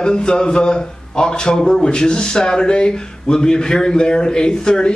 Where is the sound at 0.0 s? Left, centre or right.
Left.